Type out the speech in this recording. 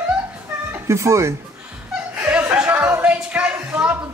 Que foi? Eu fui jogar o leite, caiu o copo.